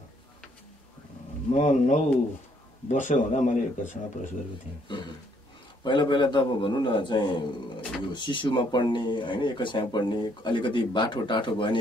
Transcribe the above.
म 9 वर्ष हुँदा मैले एक कक्षामा प्रवेश गरेको थिएँ। पहिला पहिला त अब भनौँ न चाहिँ यो शिशुमा पढ्ने होइन, एक कक्षामा पढ्ने अलिकति बाठो टाठो भयो भने।